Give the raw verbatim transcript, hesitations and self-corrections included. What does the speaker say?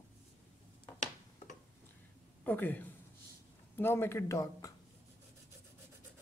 Okay, now make it dark.